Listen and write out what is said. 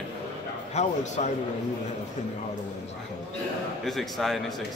How excited are you to have Penny Hardaway as a coach? It's exciting. It's